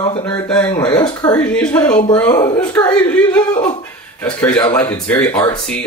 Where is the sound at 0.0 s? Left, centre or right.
Centre.